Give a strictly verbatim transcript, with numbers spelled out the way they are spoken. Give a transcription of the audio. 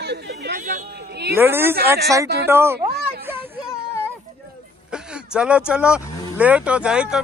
Ladies excited हो? चलो चलो, लेट हो जाए।